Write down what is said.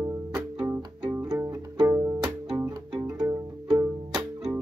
(no speech)